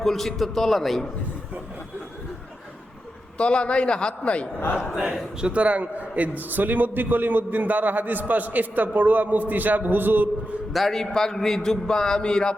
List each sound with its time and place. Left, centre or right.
0.0 s a man's voice: centre
3.3 s a man's voice: left
4.8 s a man's voice: centre
5.4 s a man's voice: right
10.7 s a man's voice: centre